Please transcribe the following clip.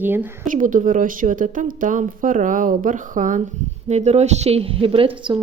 Також буду вирощувати там-там, фарао, бархан. Найдорожчий гібрид в цьому.